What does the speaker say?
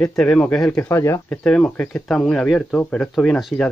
Este vemos que es el que falla, este vemos que es que está muy abierto, pero esto viene así ya.